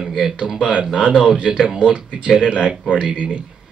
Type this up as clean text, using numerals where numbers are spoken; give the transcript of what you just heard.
ನನಗೆ ತುಂಬ, ನಾನು ಅವ್ರ ಜೊತೆ 3 ಪಿಕ್ಚರಲ್ಲಿ ಆ್ಯಕ್ಟ್ ಮಾಡಿದ್ದೀನಿ.